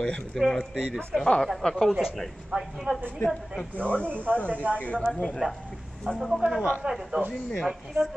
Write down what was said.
やめてもらっていいですか。あ、顔映してない。で、確認を取ったんですけれども、この要は個人名の。